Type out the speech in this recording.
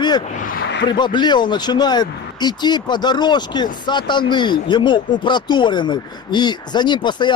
При бабле он начинает идти по дорожке сатаны, ему упроторенной. И за ним постоянно.